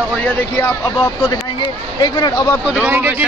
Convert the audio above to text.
और ये देखिए आप, अब आपको दिखाएंगे, एक मिनट, अब आपको दिखाएंगे कि।